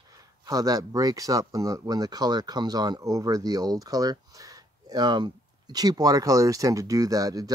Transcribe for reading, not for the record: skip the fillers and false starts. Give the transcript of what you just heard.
How that breaks up when the color comes on over the old color. Cheap watercolors tend to do that. It